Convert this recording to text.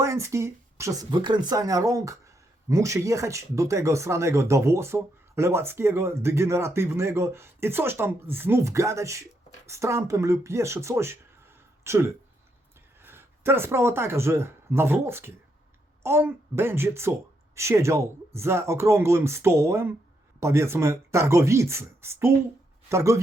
Zełenski przez wykręcania rąk musi jechać do tego sranego Davosu lewackiego, degeneratywnego i coś tam znów gadać z Trumpem lub jeszcze coś. Czyli teraz sprawa taka, że Nawrocki, on będzie co? Siedział za okrągłym stołem, powiedzmy targowicy, stół targowicy.